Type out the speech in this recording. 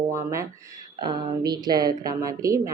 போகாமல் வீட்டில் இருக்கிற மாதிரி.